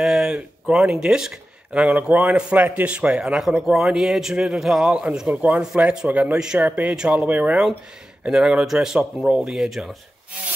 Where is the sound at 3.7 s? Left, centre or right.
Centre.